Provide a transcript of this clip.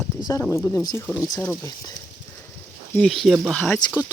І зараз ми будемо з Ігорем це робити. Їх є багацько.